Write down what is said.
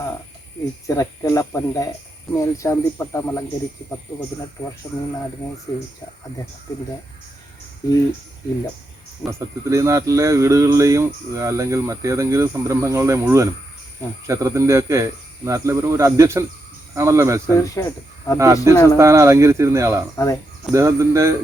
ഈ ചിറക്കലപ്പന്റെ മേൽശാന്തി പട്ടം അലങ്കരിച്ച് 10-18 വർഷം ഈ നാടിനെ സേവിച്ച അദ്ദേഹത്തിന്റെ ഈ ഇല്ലം. സത്യത്തിൽ ഈ നാട്ടിലെ വീടുകളിലെയും അല്ലെങ്കിൽ മറ്റേതെങ്കിലും സംരംഭങ്ങളുടെ മുഴുവനും ക്ഷേത്രത്തിന്റെയൊക്കെ നാട്ടിലെ വെറും ഒരു അധ്യക്ഷൻ ആണല്ലോ മേൽശാന്തി. തീർച്ചയായിട്ടും. ആ അധ്യക്ഷ സ്ഥാനം അലങ്കരിച്ചിരുന്നയാളാണ്. അതെ. അദ്ദേഹത്തിന്റെ.